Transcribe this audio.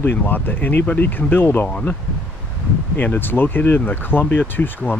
Lot that anybody can build on, and it's located in the Columbia-Tusculum